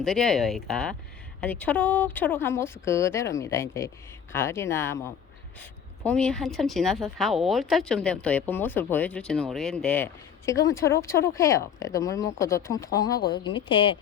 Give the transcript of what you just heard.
드려요. 얘가 아직 초록초록한 모습 그대로입니다. 이제 가을이나 뭐 봄이 한참 지나서 4, 5월 달쯤 되면 또 예쁜 모습을 보여줄지는 모르겠는데 지금은 초록초록해요. 그래도 물 먹고도 통통하고 여기 밑에.